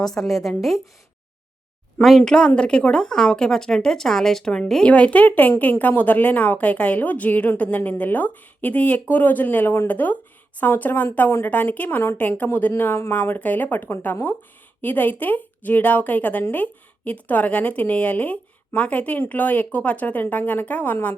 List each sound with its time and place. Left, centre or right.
0.0 s a woman's voice: centre
2.0 s a woman's voice: centre
2.2 s speech: centre
4.9 s a woman's voice: left